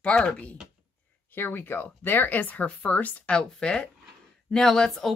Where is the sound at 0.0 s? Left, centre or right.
Centre.